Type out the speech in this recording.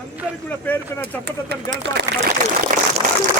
అందరికీ కూడా పేరు పైన చప్పట్లతో ఘనస్వాగతం పలుకుతూ.